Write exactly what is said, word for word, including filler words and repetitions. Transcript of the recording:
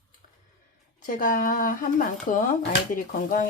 제가 한 만큼 아이들이 건강.